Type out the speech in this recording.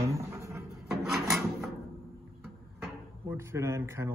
Would fit on kind of